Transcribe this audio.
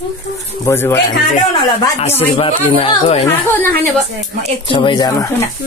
बोजूबाट हामी चाहिँ आशीर्वाद लिन आएको होइन सबैजना।